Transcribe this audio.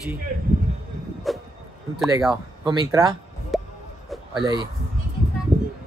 Muito legal. Vamos entrar? Olha aí.